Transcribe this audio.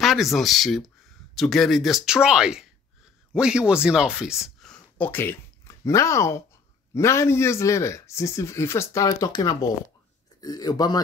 partisanship to get it destroyed when he was in office. Okay, now, 9 years later, since he first started talking about Obama.